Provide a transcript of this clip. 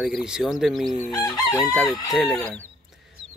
Descripción de mi cuenta de Telegram.